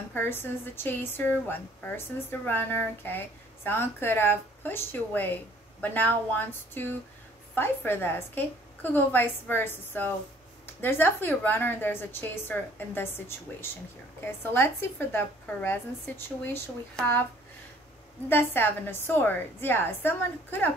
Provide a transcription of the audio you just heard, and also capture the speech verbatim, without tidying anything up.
Person's the chaser, one person's the runner, okay? Someone could have pushed you away, but now wants to fight for this, okay? Could go vice versa. So there's definitely a runner and there's a chaser in this situation here, okay? So let's see for the present situation, we have the Seven of Swords. Yeah, someone could have